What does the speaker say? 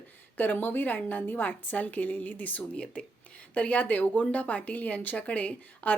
कर्मवीर अण्णांनी वाटचाल केलेली दिसून येते. तर या देवगोंडा पाटील यांच्याकडे.